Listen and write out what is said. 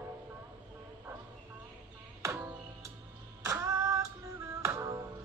Rock me real slow.